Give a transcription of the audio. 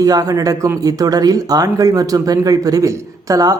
நடக்கும் இத்தொடரில் ஆண்கள் மற்றும் பெண்கள் பிரிவில் தலா